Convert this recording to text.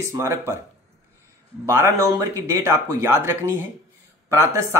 स्मारक पर 12 नवंबर की डेट आपको याद रखनी है। प्रातः